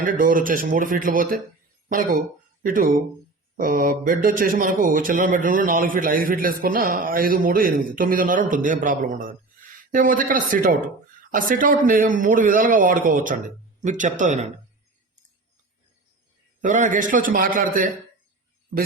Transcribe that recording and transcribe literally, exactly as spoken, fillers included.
అంటే డోర్ వచ్చేసి మూడు ఫీట్లు పోతే మనకు ఇటు బెడ్ వచ్చేసి మనకు చిల్డ్రన్ బెడ్రూమ్లో నాలుగు ఫీట్లు, ఐదు ఫీట్లు వేసుకున్న ఐదు మూడు ఎనిమిది తొమ్మిదిన్నర ఉంటుంది, ఏం ప్రాబ్లం ఉండదు. ఏమైతే ఇక్కడ సిట్అవుట్, ఆ సిట్అవుట్ని మూడు విధాలుగా వాడుకోవచ్చు అండి. మీకు చెప్తా వినండి. ఎవరైనా గెస్ట్లు వచ్చి మాట్లాడితే.